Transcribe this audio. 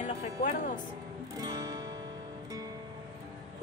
Los recuerdos?